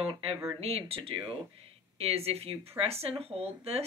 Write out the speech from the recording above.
Don't ever need to do is if you press and hold this.